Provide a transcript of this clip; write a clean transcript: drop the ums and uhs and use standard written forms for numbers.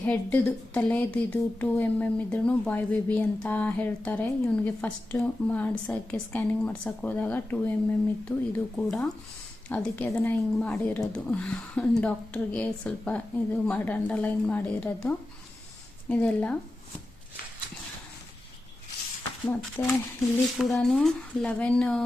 ಹೆಡ್ದು, ತಲೆದು ಇದು 2 mm ಇದ್ರೂ ಬಾಯ್ baby ಅಂತ ಹೇಳ್ತಾರೆ. ಇವನಿಗೆ ಫಸ್ಟ್ ಮಾಡ್ಸೋಕ್ಕೆ, ಸ್ಕ್ಯಾನಿಂಗ್ ಮಾಡ್ಸೋಕ್ಕೆ ಹೋದಾಗ 2 mm ಇತ್ತು ಇದು ಕೂಡ. ಅದಕ್ಕೆ ಅದನ್ನು ಹಿಂಗೆ ಮಾಡಿರೋದು, ಡಾಕ್ಟ್ರಿಗೆ ಸ್ವಲ್ಪ ಇದು ಮಾಡಿ ಅಂಡರ್ಲೈನ್ ಮಾಡಿರೋದು ಇದೆಲ್ಲ. ಮತ್ತು ಇಲ್ಲಿ ಕೂಡ 11.